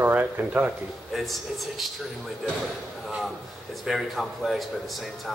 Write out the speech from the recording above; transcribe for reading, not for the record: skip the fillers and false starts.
Or at Kentucky? It's extremely different. It's very complex, but at the same time,